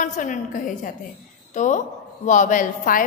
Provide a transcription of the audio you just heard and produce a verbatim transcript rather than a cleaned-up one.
Consonant कहे जाते हैं। तो वॉवेल फाइव।